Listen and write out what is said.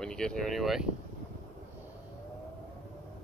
When you get here anyway.